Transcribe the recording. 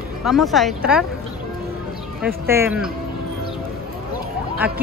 Vamos a entrar. Aquí.